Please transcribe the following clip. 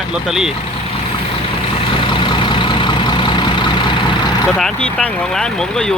โรตารี่ สถานที่ตั้งของร้านผมก็อยู่